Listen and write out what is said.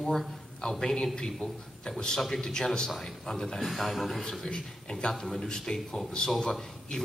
Albanian people that were subject to genocide under that guy Milosevic and got them a new state called Kosova, even.